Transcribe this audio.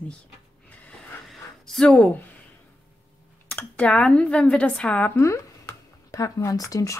Nicht. So, dann, wenn wir das haben, packen wir uns den